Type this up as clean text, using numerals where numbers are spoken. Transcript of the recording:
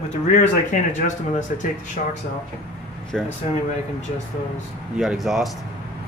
With the rears, I can't adjust them unless I take the shocks out. Sure. That's the only way I can adjust those. You got exhaust?